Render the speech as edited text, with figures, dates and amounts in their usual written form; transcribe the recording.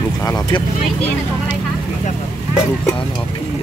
ลูกค้ารอเพียบ ไม่กินของอะไรคะ ลูกค้ารอเพียบ